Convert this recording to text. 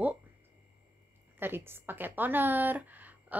Dari pakai toner,